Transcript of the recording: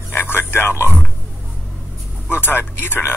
And click Download. We'll type Ethernet.